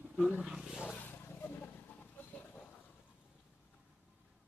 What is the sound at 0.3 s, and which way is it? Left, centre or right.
Speech, centre.